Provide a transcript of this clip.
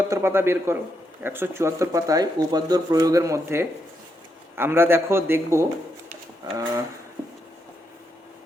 পাতা বের করো। 174 পাতায় উপপাদ্যর প্রয়োগের মধ্যে আমরা দেখো দেখব।